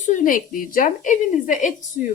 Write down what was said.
Suyunu ekleyeceğim. Evinizde et suyu